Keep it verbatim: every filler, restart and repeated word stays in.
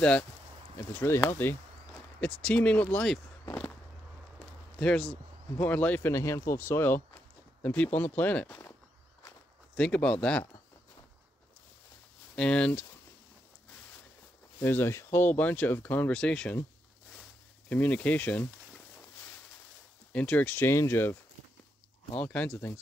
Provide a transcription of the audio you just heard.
That if it's really healthy, it's teeming with life. There's more life in a handful of soil than people on the planet. Think about that. And there's a whole bunch of conversation, communication, interexchange of all kinds of things.